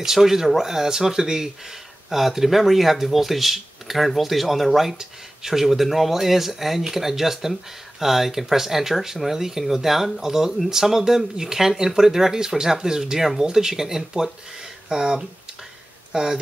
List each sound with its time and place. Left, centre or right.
0.0 s speech: centre